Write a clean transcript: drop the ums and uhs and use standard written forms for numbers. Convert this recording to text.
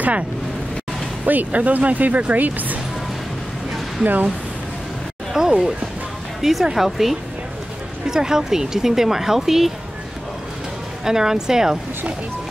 Okay. Wait, are those my favorite grapes? No. Oh, these are healthy. These are healthy. Do you think they want healthy? And they're on sale.